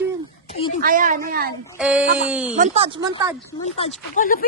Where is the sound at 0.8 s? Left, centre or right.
Right.